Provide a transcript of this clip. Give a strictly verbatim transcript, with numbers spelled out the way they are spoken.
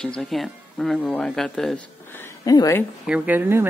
I can't remember why I got those. Anyway, here we go to Newman.